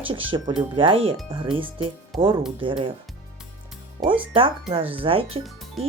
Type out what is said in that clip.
Зайчик ще полюбляє гризти кору дерев. Ось так наш зайчик і